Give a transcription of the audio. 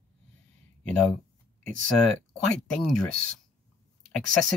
You know, it's quite dangerous. Excessive.